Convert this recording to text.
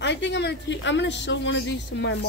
I think I'm gonna show one of these to my mom.